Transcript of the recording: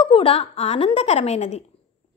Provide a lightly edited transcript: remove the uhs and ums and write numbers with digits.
కూడా ఆనందకరమైనది.